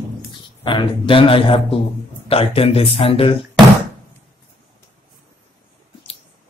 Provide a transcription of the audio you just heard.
And then I have to tighten this handle.